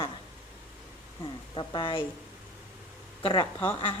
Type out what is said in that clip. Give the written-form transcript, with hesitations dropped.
ต่อไป กระเพาะอา